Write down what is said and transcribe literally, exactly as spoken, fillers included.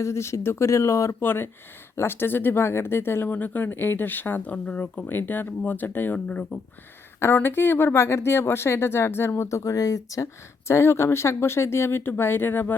যদি সিদ্ধ করে লওয়ার পরে লাস্টে যদি বাগার দিই তাহলে মনে করেন এইটার স্বাদ অন্যরকম, এইটার মজাটাই অন্যরকম। আর অনেকেই এবার বাগার দিয়ে বসায়, এটা যার যার মতো করে ইচ্ছা। যাই হোক, আমি শাক বসাই দিয়ে আমি একটু বাইরের আবার।